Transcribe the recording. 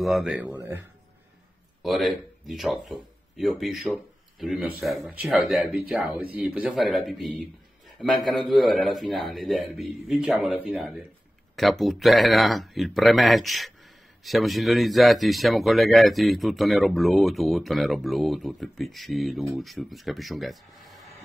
Gradevole. Ore 18. Io piscio, lui mi osserva. Ciao Derby, ciao, sì, possiamo fare la pipì? Mancano 2 ore alla finale, Derby, vinciamo la finale. Caputtana, il pre-match. Siamo sintonizzati, siamo collegati, tutto nero blu, tutto nero blu, tutto il PC, luci, tutto, non si capisce un cazzo.